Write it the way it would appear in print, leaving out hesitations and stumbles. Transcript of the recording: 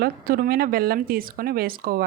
తురిమిన బెల్లం తీసుకొని వేసుకోవాలి.